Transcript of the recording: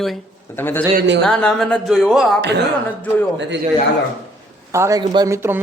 હોય. તમે તો જોયું જ નહીં હોય. ના ના, અમે નથી જોયો હો. આપણે જોયો નથી જોયો. નથી જોયું. હાલો. આ કઈક ભાઈ મિત્રો.